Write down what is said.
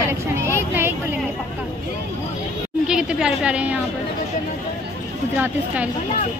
Collection है, एक ना एक तो लेंगे पक्का। उनके कितने प्यारे प्यारे हैं यहाँ पर, गुजराती स्टाइल का।